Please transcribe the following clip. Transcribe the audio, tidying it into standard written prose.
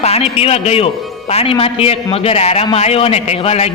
પાણી પીવા ગયો. પાણીમાંથી એક મગર આરામાં આવ્યો અને કહેવા લાગ્યો.